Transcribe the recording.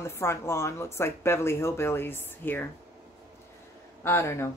The front lawn looks like Beverly Hillbillies here. I don't know.